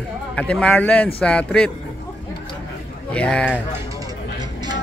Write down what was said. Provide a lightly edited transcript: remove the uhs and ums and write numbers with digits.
Ate Marlene sa treat. Yeah.